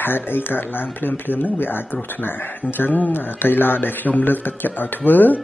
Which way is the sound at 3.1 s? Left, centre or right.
Left.